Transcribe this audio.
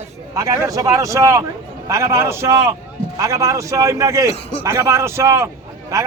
পাকা 1100, 1200, পাকা 1200, পাকা 1200, ইমনাগে পাকা 1200।